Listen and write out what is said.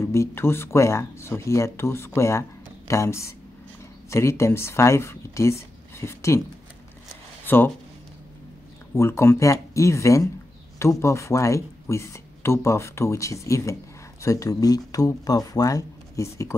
Will be 2 square, so here 2 square times 3 times 5, it is 15. So we'll compare even 2 power of y with 2 power of 2, which is even. So it will be 2 power of y is equal.